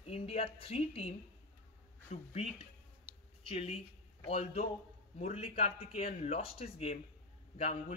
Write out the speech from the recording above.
India 3 team to beat Chile. Although Murali Karthikeyan lost his game, Ganguly